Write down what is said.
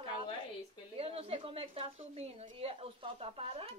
Calor é esse, Eu não sei como é que tá subindo. E os pau tá parados.